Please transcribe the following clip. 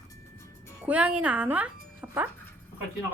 고양이는 안 와? 아빠? 아까 지나가.